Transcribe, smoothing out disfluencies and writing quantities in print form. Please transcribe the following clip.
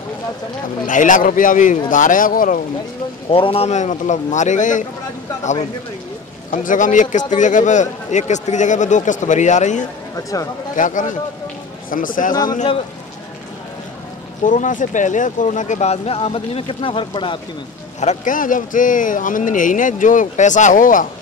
अब 2.5 लाख रुपया अभी उधार है और कोरोना में मतलब मारे गए। अब कम से कम एक किस्त की जगह पे दो किस्त भरी जा रही है। अच्छा। क्या करें, समस्या है सामने। मतलब कोरोना से पहले और कोरोना के बाद में आमदनी में कितना फर्क पड़ा आपकी में? फर्क क्या है, जब से आमदनी है ही नहीं, जो पैसा होगा।